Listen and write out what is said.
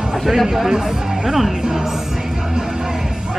Do I need this? I don't need this.